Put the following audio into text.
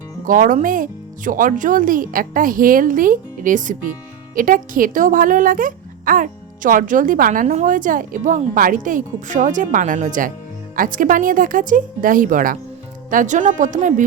গরমে চটজলদি একটা হেলদি রেসিপি। এটা খেতেও ভালো লাগে আর চটজলদি বানানো হয়ে যায় এবং বাড়িতেই খুব সহজে বানানো যায়। আজকে বানিয়ে দেখাচ্ছি দহি বড়া। তার জন্য প্রথমে।